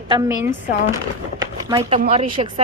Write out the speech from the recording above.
Vitamins, so may tagmo ari siya.